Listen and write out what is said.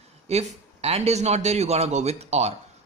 If AND is not there, you're gonna go with OR.